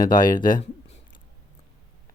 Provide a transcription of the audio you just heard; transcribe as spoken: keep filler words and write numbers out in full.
Dair de.